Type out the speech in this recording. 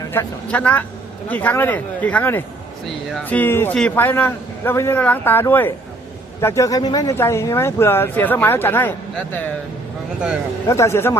ชนะกี่ครั้งแล้วนี่กี่ครั้งแล้วนี่ สี่ครับ สี่ไฟต์นะ แล้ววันนี้ก็ล้างตาด้วย อยากเจอใครมีไหมในใจมีไหมเผื่อเสี่ยสมัยเขาจัดให้ แล้วแต่โปรโมเตอร์ครับ แล้วแต่เสี่ยสมัย